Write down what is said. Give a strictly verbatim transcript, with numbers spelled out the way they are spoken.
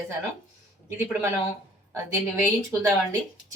చేశాను. ఇది ఇప్పుడు మనం దీన్ని వేయించుకుందామండి.